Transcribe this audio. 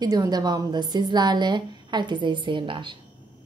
Videonun devamında sizlerle. Herkese iyi seyirler.